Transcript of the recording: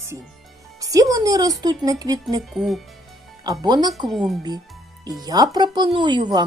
Всі вони ростуть на квітнику або на клумбі. І я пропоную вам.